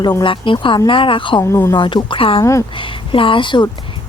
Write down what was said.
หลงรักในความน่ารักของหนูน้อยทุกครั้ง ล่าสุด